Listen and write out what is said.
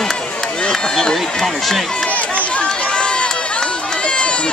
Number 8, Connor Shank.